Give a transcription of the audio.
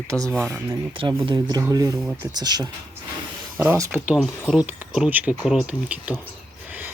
Та зварений. Ну, треба буде відрегулювати це ще раз, потім ручки коротенькі, то.